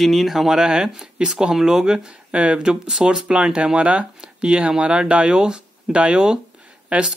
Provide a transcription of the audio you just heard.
हमारा है, इसको हम लोग जो सोर्स प्लांट है हमारा, ये हमारा डायो।